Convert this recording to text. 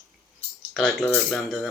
Karaklar.